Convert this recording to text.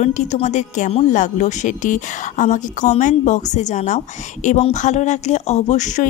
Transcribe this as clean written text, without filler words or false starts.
তোমাদের কেমন লাগলো সেটি আমাকে কমেন্ট বক্সে জানাও এবং ভালো লাগলে অবশ্যই।